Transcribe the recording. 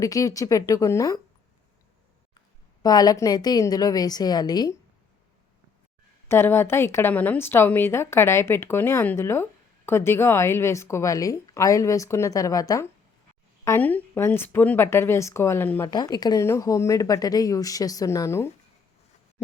ఉడికించి పెట్టుకున్న పాలక్ని అయితే ఇందులో వేసేయాలి. తర్వాత ఇక్కడ మనం స్టవ్ మీద కడాయి పెట్టుకొని అందులో కొద్దిగా ఆయిల్ వేసుకోవాలి. ఆయిల్ వేసుకున్న తర్వాత and 1 spoon butter వేసుకోవాలన్నమాట. ఇక్కడ నేను హోమ్ మేడ్ బటరే యూజ్ చేస్తున్నాను.